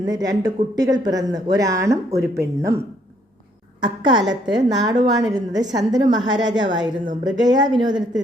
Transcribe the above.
രണ്ട് കുട്ടികൾ പിറന്ന്, ഒരാണും ഒരു പെണ്ണും. അക്കാലത്ത് നാടുവാണിരുന്നത് ശന്തനു മഹാരാജാവായിരുന്നു. മൃഗയാ വിനോദത്തിന്.